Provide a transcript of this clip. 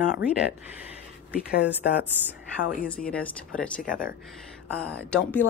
Not read it, because that's how easy it is to put it together. Don't be